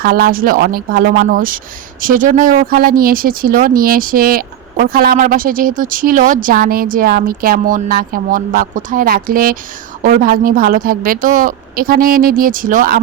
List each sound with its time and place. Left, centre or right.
0.0 s speech: right